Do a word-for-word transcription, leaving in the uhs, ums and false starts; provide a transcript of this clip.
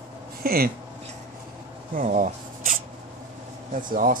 Oh, that's awesome.